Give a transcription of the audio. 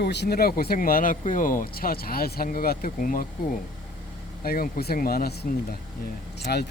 오시느라 고생 많았고요. 차 잘 산 것 같아 고맙고 하여간 고생 많았습니다. 예, 잘.